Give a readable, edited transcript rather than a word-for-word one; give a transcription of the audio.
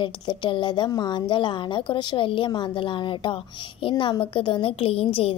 എടുത്തിട്ടുള്ളത് മാന്തളാണ്, കുറച്ച് വലിയ മാന്തളാണ് കേട്ടോ. ഇനി നമുക്കിതൊന്ന് ക്ലീൻ ചെയ്ത്.